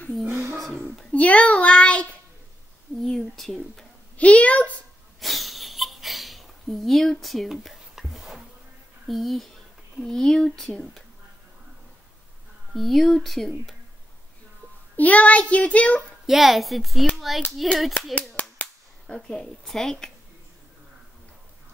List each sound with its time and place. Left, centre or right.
0.3 s a sound: right
0.6 s speech: centre
1.1 s child singing: left
3.0 s a child's voice: centre
4.2 s child singing: left
5.2 s a sound: centre
9.0 s a child's voice: centre
12.7 s a child's voice: centre
15.0 s child singing: left
16.3 s a child's voice: centre
18.1 s cap gun: left; by 20.1 s centre